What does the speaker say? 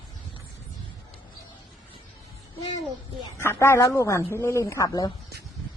หน้าหนูเปียก ขับได้แล้วลูกนั่นพี่ลิลินขับเร็ว